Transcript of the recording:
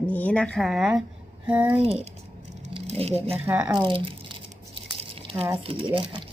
นี้นะคะ ให้ เด็กๆนะคะ เอา ทาสีเลยค่ะ